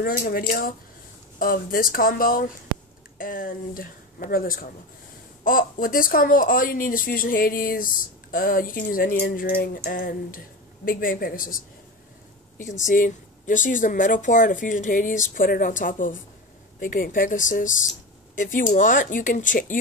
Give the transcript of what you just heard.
Running a video of this combo and my brother's combo. With this combo, all you need is Fusion Hades. You can use any Endring and Big Bang Pegasus. You can see, just use the metal part of Fusion Hades, put it on top of Big Bang Pegasus. If you want, you can.